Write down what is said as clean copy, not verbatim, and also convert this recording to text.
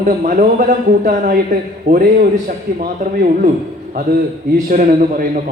മനോബലം കൂട്ടാനായിട്ട് ഒരേ ഒരു ശക്തി മാത്രമേ ഉള്ളൂ, അത് ഈശ്വരൻ എന്ന് പറയുന്ന.